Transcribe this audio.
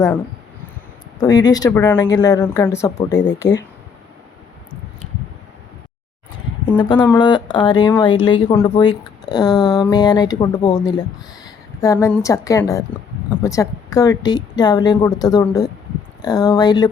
അപ്പോൾ വീഡിയോ ഇഷ്ടപ്പെടുകയാണെങ്കിൽ എല്ലാവരും കണ്ട് സപ്പോർട്ട് ചെയ്തേക്കേ. ഇന്നിപ്പോൾ നമ്മൾ ആരെയും വയലിലേക്ക് കൊണ്ടുപോയി മേയാനായിട്ട് കൊണ്ടുപോകുന്നില്ല. കാരണം ഇന്ന് ചക്ക ഉണ്ടായിരുന്നു. അപ്പോൾ ചക്ക വെട്ടി രാവിലെയും കൊടുത്തതുകൊണ്ട് വയലിൽ.